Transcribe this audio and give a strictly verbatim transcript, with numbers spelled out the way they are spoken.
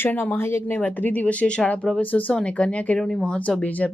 શિક્ષણના મહાયજ્ઞ એવા ત્રિદિવસીય શાળા પ્રવેશોત્સવ અને કન્યા કેળવણી મહોત્સવ બે હજાર.